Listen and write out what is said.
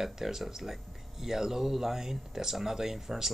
There's a like yellow line, that's another inference.